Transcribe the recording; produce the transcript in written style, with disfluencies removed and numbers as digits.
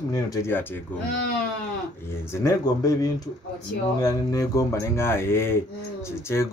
Neno teri ateegomba. Nze neegomba ebintu. Otyo. Neegomba nenga.